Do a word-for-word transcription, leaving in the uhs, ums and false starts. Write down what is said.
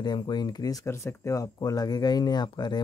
RAM को increase कर सकते हो, आपको लगेगा ही नहीं आपका रैम।